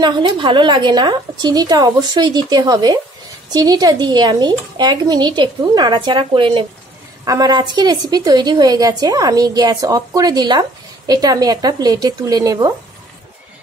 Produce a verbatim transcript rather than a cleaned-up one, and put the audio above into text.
না হলে ভালো লাগে না, চিনিটা অবশ্যই দিতে হবে। চিনিটা দিয়ে আমি এক মিনিট একটু নাড়াচাড়া করে নেব। আমার আজকে রেসিপি তৈরি হয়ে গেছে। আমি গ্যাস অফ করে দিলাম। এটা আমি একটা প্লেটে তুলে নেব।